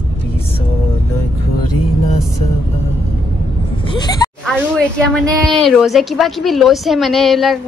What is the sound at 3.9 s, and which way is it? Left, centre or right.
Speech, centre.